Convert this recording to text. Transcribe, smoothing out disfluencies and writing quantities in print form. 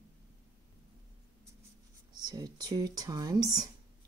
So 2 times.